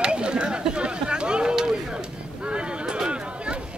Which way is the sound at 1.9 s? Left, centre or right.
Right.